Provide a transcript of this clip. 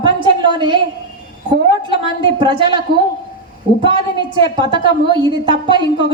ప్రపంచంలోనే కోట్ల మంది ప్రజలకు ఉపాధినిచ్చే పథకము ఇది తప్ప ఇంకొక.